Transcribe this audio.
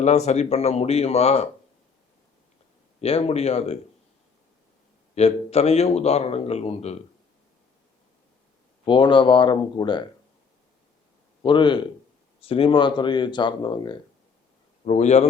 எல்லாம் சரி பண்ண முடியுமா? ஏன் முடியாது? எத்தனையோ உதாரணங்கள் உண்டு. போன வாரம் கூட ஒரு சினிமா துறையை சார்ந்தவங்க, ஒரு உயர்ந்த